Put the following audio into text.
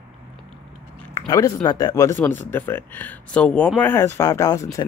Probably this is not that. Well, this one is different. So Walmart has $5.10.